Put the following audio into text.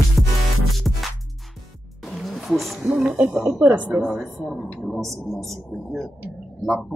Il faut Non, elle peut rester. De la réforme de l'enseignement supérieur, la